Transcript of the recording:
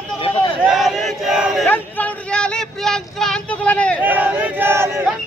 Encounter చేయాలి ప్రియాంక హంతకులని.